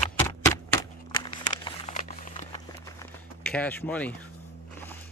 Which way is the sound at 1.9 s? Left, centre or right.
Left.